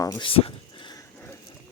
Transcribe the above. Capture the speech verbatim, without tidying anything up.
Малося.